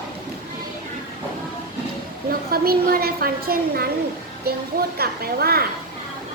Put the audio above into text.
นกขมิ้นเมื่อได้ฟังเช่นนั้น จึงพูดกลับไปว่า